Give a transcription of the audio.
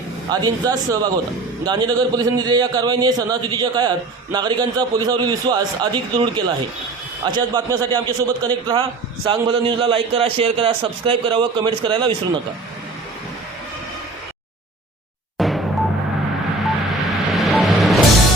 आदींचा सहभाग होता. गांधीनगर पोलिसांनी दिलेल्या या कारवाईने सणासुदीच्या काळात नागरिकांचा पोलिसांवरील विश्वास अधिक दृढ केला आहे. अशाच बातम्यासाठी आमच्यासोबत कनेक्ट राहा. चांगभलं न्यूजला लाईक करा, शेअर करा, सबस्क्राईब करा व कमेंट्स करायला विसरू नका.